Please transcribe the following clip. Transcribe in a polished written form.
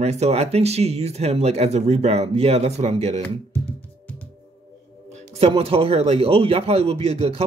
Right? So I think she used him like as a rebound. Yeah, that's what I'm getting. Someone told her like, oh, y'all probably will be a good couple.